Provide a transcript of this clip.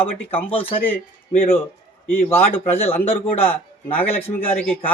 కాబట్టి కంపల్సరీ మీరు ఈ వార్డు ప్రజలందరూ కూడా నాగలక్ష్మి గారికి.